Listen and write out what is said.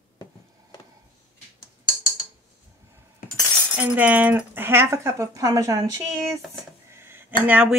And then half a cup of Parmesan cheese. And now we